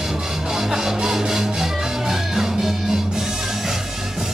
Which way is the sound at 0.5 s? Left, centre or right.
Centre.